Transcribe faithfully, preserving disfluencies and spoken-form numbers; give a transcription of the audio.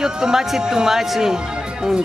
Tumachi tumachi.